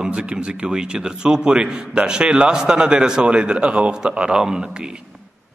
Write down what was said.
مځکې مځکې وایي چې در څو پورې دا شی لاس ته نه دی رسولی، در هغه وخت آرام نه کوي.